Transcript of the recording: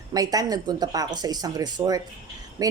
May time nagpunta pa ako sa isang resort. May